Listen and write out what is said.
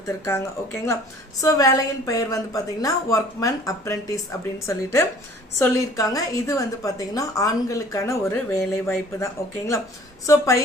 கொடுத்துருக்காங்க. ஓகேங்களா? ஸோ வேலையின் பெயர் வந்து பார்த்தீங்கன்னா ஒர்க்மேன் அப்ரெண்டிஸ் அப்படின்னு சொல்லிட்டு சொல்லியிருக்காங்க. இது வந்து பார்த்தீங்கன்னா ஆண்களுக்கான ஒரு வேலை வாய்ப்பு தான். ஓகேங்களா? ஸோ